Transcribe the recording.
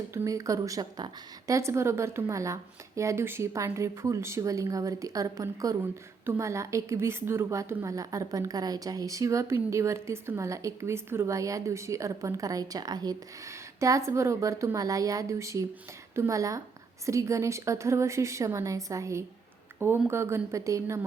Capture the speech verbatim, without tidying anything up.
तुम्ही करू शकता. त्याचबरोबर तुम्हाला या दिवशी पांढरे फूल शिवलिंगावरती अर्पण करून तुम्हाला एकवीस दुर्वा तुम्हाला अर्पण करायचे आहे. शिवपिंडीवरतीच तुम्हाला एकवीस दुर्वा या दिवशी अर्पण करायच्या आहेत. त्याचबरोबर तुम्हाला या दिवशी तुम्हाला श्री गणेश अथर्व शीर्ष म्हणायचं आहे. ओम ग गणपते नम.